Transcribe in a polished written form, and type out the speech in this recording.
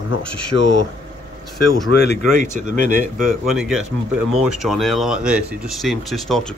I'm not so sure. It feels really great at the minute, but when it gets a bit of moisture on here like this, it just seems to start to